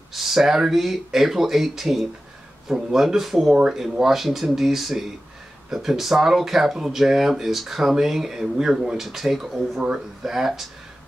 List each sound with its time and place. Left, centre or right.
0.1 s speech: centre
9.8 s speech: centre
10.2 s speech: centre